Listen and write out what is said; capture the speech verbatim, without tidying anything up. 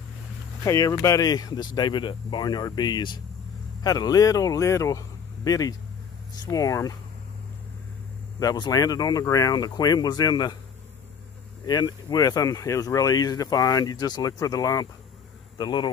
Hey everybody, this is David at Barnyard Bees. Had a little, little bitty swarm that was landed on the ground. The queen was in the in with them. It was really easy to find. You just look for the lump, the little